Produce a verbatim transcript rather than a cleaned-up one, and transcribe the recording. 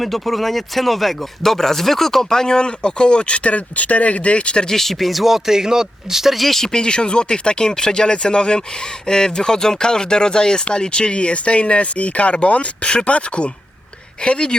Do porównania cenowego. Dobra, zwykły Companion około cztery dych, czterdzieści pięć złotych, no czterdzieści pięćdziesiąt złotych w takim przedziale cenowym e, wychodzą każde rodzaje stali, czyli stainless i carbon. W przypadku heavy.